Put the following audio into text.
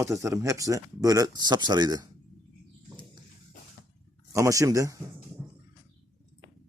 Domateslerim hepsi böyle sapsarıydı. Ama şimdi.